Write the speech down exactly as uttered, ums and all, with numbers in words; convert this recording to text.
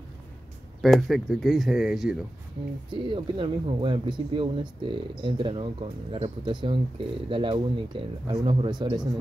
Perfecto. ¿Y qué dice Gilo? Mm, Sí, opino lo mismo. Bueno, al principio uno este, entra, ¿no? Con la reputación que da la uni, que algunos profesores son.